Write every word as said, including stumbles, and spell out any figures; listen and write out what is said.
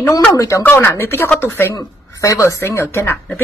Nung nông được chọn câu nào, nếu tôi cho có tụ phê favor singer cái nào.